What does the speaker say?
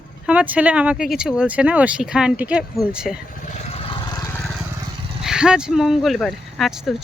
আমার ছেলে আমাকে কিছু বলছে না, ও শিখা আন্টিকে বলছে। আজ মঙ্গলবার, আজ তো।